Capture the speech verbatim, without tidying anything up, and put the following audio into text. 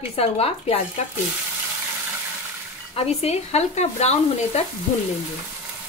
पिसा हुआ प्याज का पेस्ट। अब इसे हल्का ब्राउन होने तक भून लेंगे।